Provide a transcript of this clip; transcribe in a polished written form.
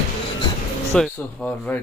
So right.